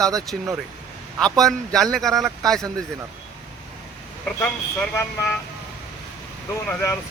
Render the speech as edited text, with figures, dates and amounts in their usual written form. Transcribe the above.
दादा चिन्नोरे, आपण जालनेकराला काय संदेश देणार? प्रथम सर्वांना 2000.